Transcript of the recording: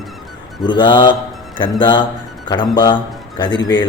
முருகா, கந்தா, கடம்பா, Kathirvela.